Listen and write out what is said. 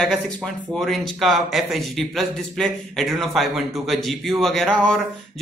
आएगा 6.4 इंच का FHD plus display, Adreno 512 का GPU वगैरह, और